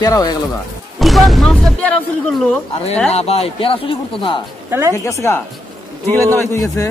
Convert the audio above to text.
পেয়ারা হয়ে গেল গা। কি কোন মানুষটা পেয়ারা চুরি করলো? আরে না ভাই, পেয়ারা চুরি করতো না। তাহলে গেছে গা। ঠিক আছে ভাই, কই গেছে?